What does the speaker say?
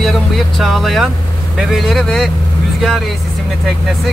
Yarım Bıyık Çağlayan Bebeleri ve Rüzgar Reis isimli teknesi.